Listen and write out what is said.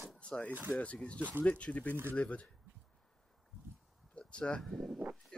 So it is dirty, it's just literally been delivered. But yeah.